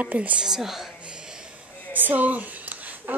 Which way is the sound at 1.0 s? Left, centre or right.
Centre.